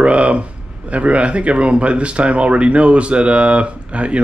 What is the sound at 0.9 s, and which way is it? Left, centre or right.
Speech, right.